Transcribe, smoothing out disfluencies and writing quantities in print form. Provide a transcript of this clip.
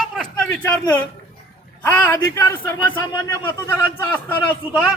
प्रश्न विचारणं हा अधिकार सर्वसामान्य मतदारांचा असताना सुद्धा.